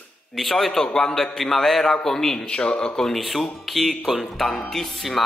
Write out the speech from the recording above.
Di solito quando è primavera comincio con i succhi, con tantissima